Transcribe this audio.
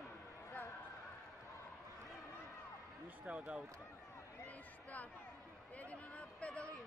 Da. Ništa od auta. Ništa. Jedino na pedalinu.